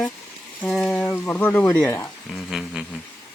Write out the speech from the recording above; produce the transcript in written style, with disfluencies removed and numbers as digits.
പുറത്തോട്ട് പോരുകയില്ല. ഉം, ഉം, ഉം, ഉം.